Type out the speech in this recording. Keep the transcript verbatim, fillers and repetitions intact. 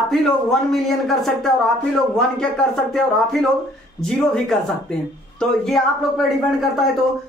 आप ही लोग one million कर सकते हैं और आप ही लोग वन के कर सकते हैं और आप ही लोग जीरो भी कर सकते हैं। तो ये आप लोग पर डिपेंड करता है। तो।